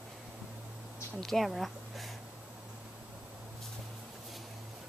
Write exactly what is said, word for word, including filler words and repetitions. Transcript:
On camera.